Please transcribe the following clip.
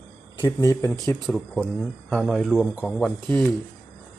คลิปนี้เป็นคลิปสรุปผลฮานอยรวมของวันที่